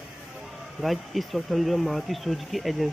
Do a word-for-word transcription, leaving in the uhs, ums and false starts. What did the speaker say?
Guys इस वक्त हम जो है मारुति सुजुकी एजेंसी।